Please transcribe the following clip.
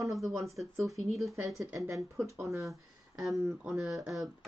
One of the ones that Sophie needle felted and then put on a